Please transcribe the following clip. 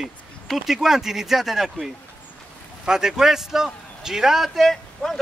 Tutti quanti iniziate da qui. Fate questo, girate. Quando